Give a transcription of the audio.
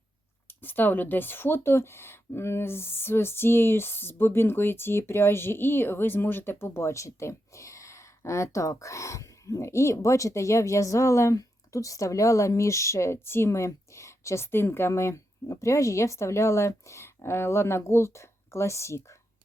Ставлю десь фото з бобінкою цієї пряжі, і ви зможете побачити. Так, і бачите, я в'язала, тут вставляла між цими частинками пряжі, я вставляла Lana Gold Classic.